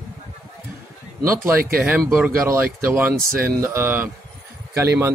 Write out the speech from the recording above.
Not like a hamburger like the ones in Kalimantan.